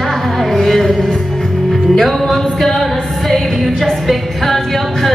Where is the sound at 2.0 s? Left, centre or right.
Centre.